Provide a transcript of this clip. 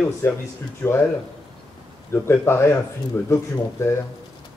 Au service culturel de préparer un film documentaire.